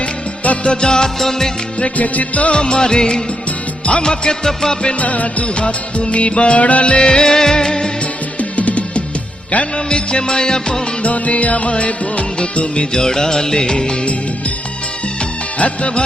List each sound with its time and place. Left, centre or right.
0.0 s music: left
0.7 s music: left
1.2 s music of bollywood: centre
2.0 s music: left
2.5 s music: left
4.4 s music of bollywood: centre
4.9 s music: left
5.5 s music of bollywood: left
6.1 s music: left
6.9 s music: left
8.4 s music: left
9.7 s music: left
11.0 s music: left
15.5 s music: left